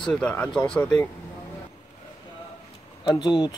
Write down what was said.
式的安装设定，按住。